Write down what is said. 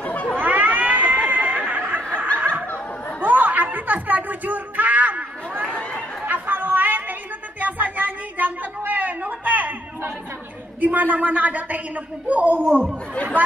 Bu, abdi tos gaduh jurkam. Apal wae Teh Ine teh tiasa nyanyi janten we, nuhun teh. Di mana-mana ada Teh Ine pupu eueuh.